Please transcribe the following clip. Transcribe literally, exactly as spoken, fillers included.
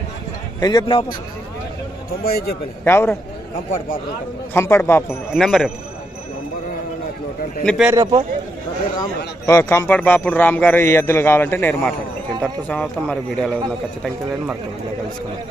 ఏం చెప్పినావు? తొంభై ఐదు చెప్పాను. ఎవరు? కంపాడు పాప. కంపాడు పాపం. నెంబర్ రేపు. నీ పేరు రేపు? ఓ కంపాడు బాపు రామ్ గారు. ఈ ఎద్దులు కావాలంటే నేను మాట్లాడుకోవచ్చు. ఇంతటితో సమాప్తం. మరి వీడియోలో ఉన్న ఖచ్చితంగా తెలియని మరి వీడియో కలుసుకుందాం.